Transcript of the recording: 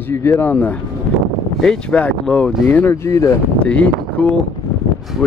You get on the HVAC load, the energy to heat and cool.